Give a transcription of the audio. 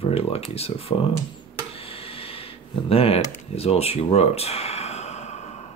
Very lucky so far. And that is all she wrote.